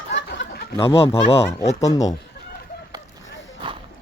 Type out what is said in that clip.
나무 한번 봐봐. 어떻노?